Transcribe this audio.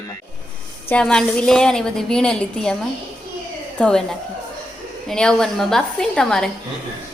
ચા માંડવી લઈ આવ્યા ને એ બધી વીણે લીધી, આમાં ધોવે નાખી. એને ઓવનમાં બાફવી ને તમારે.